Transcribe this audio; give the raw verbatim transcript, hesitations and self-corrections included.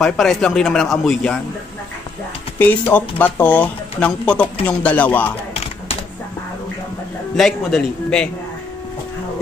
Ay, pares lang rin naman ang amoy yan. Face off ba to ng putok nyong dalawa? Like mo dali. Be.